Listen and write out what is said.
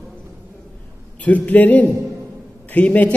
Türklerin kıymeti.